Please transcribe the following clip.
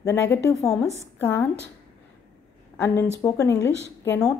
The negative form is can't, and in spoken English cannot.